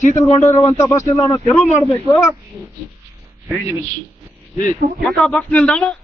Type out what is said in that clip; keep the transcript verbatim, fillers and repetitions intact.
ಶಿಥಿಲಗೊಂಡಿರುವಂತ bus ನಿಲ್ದಾಣ ತೆರವು ಮಾಡಬೇಕು. ಹೊಸ ಬಸ್ ನಿಲ್ದಾಣ.